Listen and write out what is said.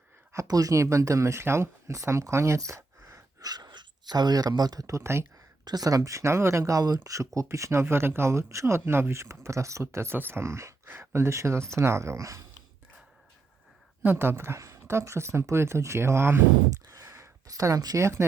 A później będę myślał na sam koniec już całej roboty tutaj, czy zrobić nowe regały, czy kupić nowe regały, czy odnowić po prostu te, co są. Będę się zastanawiał. No dobra, to przystępuję do dzieła. Postaram się jak